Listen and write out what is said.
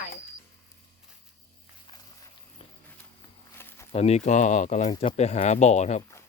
ตอนนี้ก็กำลังจะไปหาบ่อนะครับ